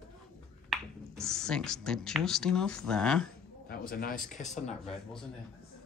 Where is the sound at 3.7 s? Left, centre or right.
Left.